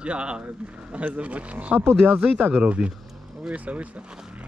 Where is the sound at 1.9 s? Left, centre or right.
Right.